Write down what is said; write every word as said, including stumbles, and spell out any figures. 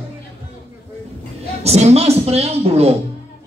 Sin más preámbulo,